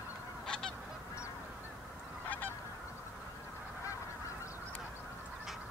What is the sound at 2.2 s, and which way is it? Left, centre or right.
Goose, left.